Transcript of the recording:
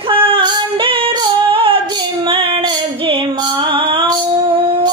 खांड रो जिमण जिमाऊं।